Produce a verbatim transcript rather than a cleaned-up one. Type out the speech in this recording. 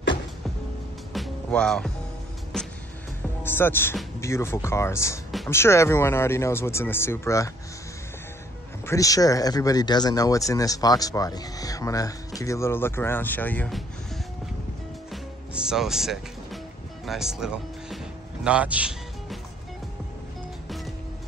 Wow. Such beautiful cars. I'm sure everyone already knows what's in the Supra. I'm pretty sure everybody doesn't know what's in this Fox body. I'm gonna give you a little look around, show you. So sick. Nice little notch.